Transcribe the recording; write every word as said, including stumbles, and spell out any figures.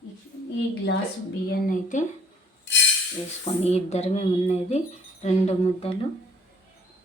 ఈ గ్లాసు బియ్యాన్ని అయితే వేసుకొని, ఇద్దరమే ఉన్నది, రెండు ముద్దలు.